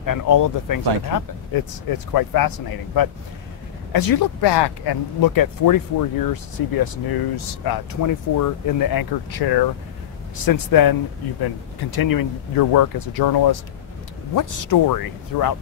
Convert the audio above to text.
And all of the things that have happened. It's quite fascinating. But as you look back and look at 44 years CBS News, 24 in the anchor chair, since then you've been continuing your work as a journalist. What story throughout